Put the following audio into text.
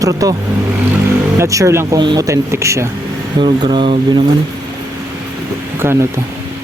To. Not sure lang kung authentic siya. Pero grabe naman. Magkano to?